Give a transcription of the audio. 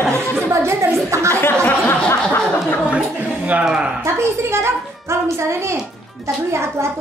Sebagian dari setengah. Enggak lah. Tapi istri kadang kalau misalnya nih, ntar dulu ya atu-atu.